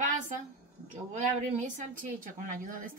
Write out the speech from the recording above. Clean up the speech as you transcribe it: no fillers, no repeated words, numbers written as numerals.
Pasa, yo voy a abrir mi salchicha con la ayuda de esta.